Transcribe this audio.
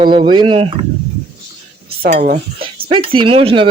Половину сала. Спеції можна.